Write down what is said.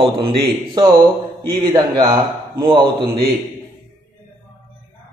అవుతుంది. సో ఈ విధంగా మూవ్ అవుతుంది.